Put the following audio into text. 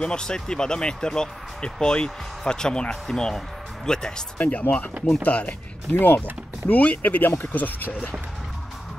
Due morsetti, vado a metterlo e poi facciamo un attimo due test. Andiamo a montare di nuovo lui e vediamo che cosa succede.